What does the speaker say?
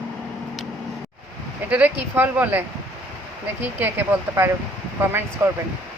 এটারে কি ফল বলে দেখি কে কে বলতে পারো, কমেন্টস করবেন।